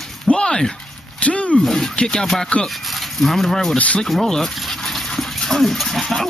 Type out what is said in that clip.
1, 2. Kick out by Cook. Muhammad Daivari with a slick roll up.